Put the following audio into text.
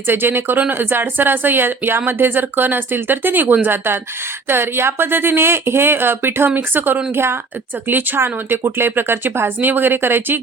जेणेकरून जाडसर असं यामध्ये जर कण असतील तर ते निघून जातात. तर या पद्धतीने हे पिठं मिक्स करून घ्या, चकली छान होते. कुठल्याही प्रकारची भाजणी वगैरे करायची.